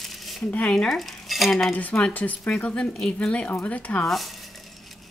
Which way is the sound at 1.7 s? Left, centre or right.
Left.